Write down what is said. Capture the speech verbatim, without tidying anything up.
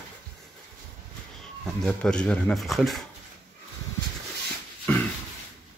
عندها bergère هنا في الخلف.